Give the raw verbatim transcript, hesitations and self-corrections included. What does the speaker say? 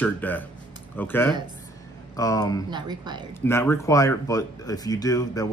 Shirt day, okay? Yes. Um, Not required. Not required, but if you do, that